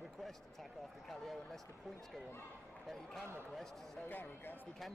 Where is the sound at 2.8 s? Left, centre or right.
Centre.